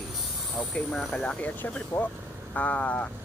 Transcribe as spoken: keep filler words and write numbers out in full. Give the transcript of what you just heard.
Okay mga kalaki, at syempre po, ah...